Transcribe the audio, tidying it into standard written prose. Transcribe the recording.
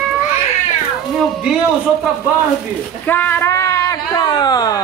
Meu Deus, outra Barbie! Caraca!